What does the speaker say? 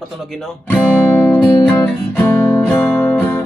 Patunogin, no?